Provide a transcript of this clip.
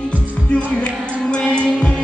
永远为。